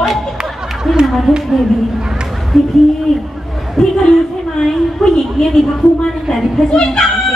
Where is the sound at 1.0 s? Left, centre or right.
Centre.